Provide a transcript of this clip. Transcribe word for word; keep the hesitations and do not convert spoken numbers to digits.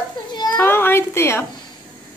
Yapacağım. Tamam, haydi de yap.